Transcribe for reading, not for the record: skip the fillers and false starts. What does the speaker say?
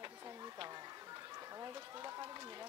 久々に見たわ。この間人だかりで見ら